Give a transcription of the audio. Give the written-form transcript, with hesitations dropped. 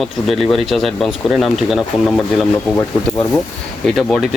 মাত্র delivery charge advance করে নাম, ঠিকানা, ফোন নাম্বার দিলে আমরা প্রোভাইড করতে পারবো। এটা বডিতে।